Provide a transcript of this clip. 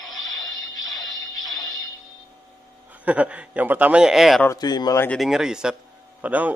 Yang pertamanya error cuy, malah jadi ngeriset. Padahal